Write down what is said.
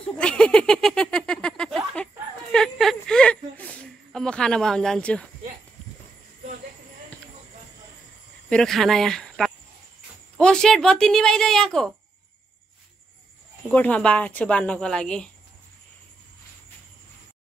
अब म खाना बनाउन जान्छु। मेरो खाना यहाँ। ओ सेट, बत्ती निभाइदियो यहाँको। गोठमा बाछो बाँध्नको लागि।